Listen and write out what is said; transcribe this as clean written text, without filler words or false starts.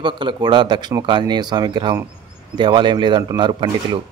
చుట్టుపక్కల కూడా దక్షిణముఖ ఆంజనేయ స్వామి విగ్రహం దేవాలయం లేదంటున్నారు పండితులు.